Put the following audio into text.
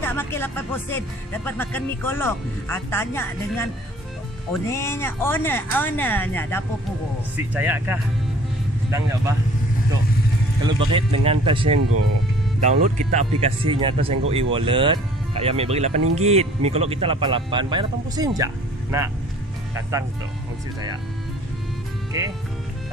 Tak makan 80 sen dapat makan mi kolok. Tanya dengan ownernya, ownernya Dapur Puro. Sik cayak kah? Senang jak bah. Tok, collaborate dengan Touch 'n Go. Download kita aplikasinya Touch 'n Go e-wallet. Kak ya mek beri RM8. Mi kolok kita 88, bayar 80 sen jak. Nak datang tu, mun sik cayak. Okey.